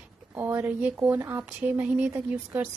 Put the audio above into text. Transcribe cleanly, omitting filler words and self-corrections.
और ये कोन आप 6 महीने तक यूज़ कर।